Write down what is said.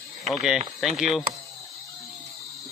Okay, thank you.